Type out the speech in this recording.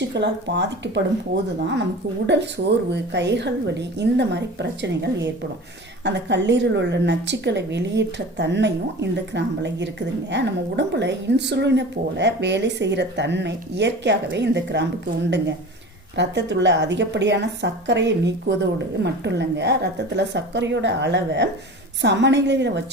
நச்சுக்களால் பாதிக்கப்படும் போது தான் நமக்கு உடல் சோர்வு, கைகள் வலி இந்த மாதிரி பிரச்சனைகள் ஏற்படும். அந்த கல்லீரல் உள்ள நச்சுக்களை வெளியேற்ற தன்மையும் இந்த கிராம்பில் இருக்குதுங்க. நம்ம உடம்புல இன்சுலினை போல வேலை செய்கிற தன்மை இயற்கையாகவே இந்த கிராம்புக்கு உண்டுங்க. ரத்தத்தில் உள்ள அதிகப்படியான சர்க்கரையை நீக்குவதோடு மட்டும் இல்லைங்க, ரத்தத்தில் சர்க்கரையோட அளவை சமநிலையில் வச்சு.